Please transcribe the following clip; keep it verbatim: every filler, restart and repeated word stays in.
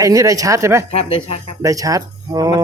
ไอ้นี่ไดชาร์จใช่ไหม ครับได้ชาร์จครับ ไดชาร์จอ๋อ